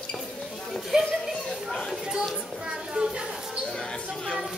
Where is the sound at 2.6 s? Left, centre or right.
Centre.